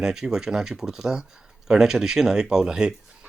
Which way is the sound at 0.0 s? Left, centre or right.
Centre.